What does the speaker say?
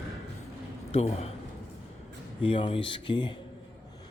Tu joński.